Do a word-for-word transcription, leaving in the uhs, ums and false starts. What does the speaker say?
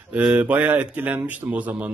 E, bayağı etkilenmiştim o zaman.